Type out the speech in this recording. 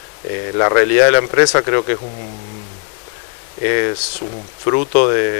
La realidad de la empresa creo que es un fruto de